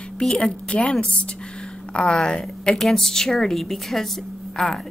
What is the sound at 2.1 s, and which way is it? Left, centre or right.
A woman's voice, centre.